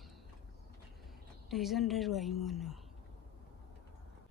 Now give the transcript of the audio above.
দুইজনরে রুয়াইমু অনো।